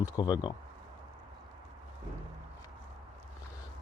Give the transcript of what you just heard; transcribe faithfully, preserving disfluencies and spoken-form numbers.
Żołądkowego.